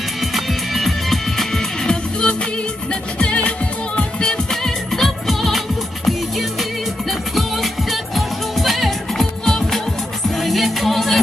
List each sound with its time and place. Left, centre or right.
0.2 s music: centre; by 4.4 s left
4.6 s music: centre
9.4 s music: centre
10.3 s music: centre